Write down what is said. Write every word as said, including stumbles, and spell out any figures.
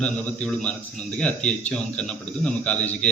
ನಲವತ್ತೇಳು ಮಾರ್ಕ್ಸ್ನೊಂದಿಗೆ ಅತಿ ಹೆಚ್ಚು ಅಂಕನ ಪಡೆದು ನಮ್ಮ ಕಾಲೇಜಿಗೆ.